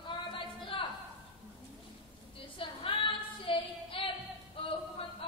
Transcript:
Arbeid eraf. Tussen H, C, M, overgang.